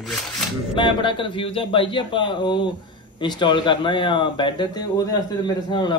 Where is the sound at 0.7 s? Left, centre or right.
Centre.